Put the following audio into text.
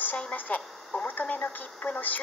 しゃいませ。お求めの切符の種。